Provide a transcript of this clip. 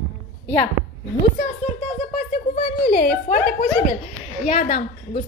Ia, nu se asortează pe astea cu vanilie, e foarte posibil. Ia, Adam,